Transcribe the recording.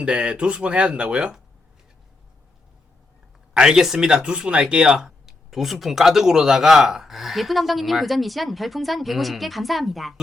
네, 두 스푼 해야 된다고요? 알겠습니다. 두 스푼 할게요. 두 스푼 가득으로다가. 예쁜 엉덩이님 정말. 도전 미션 별풍선 150개 감사합니다.